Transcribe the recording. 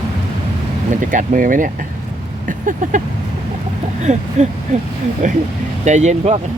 มันจะกัดมือไหมเนี่ย ใจเย็นพวก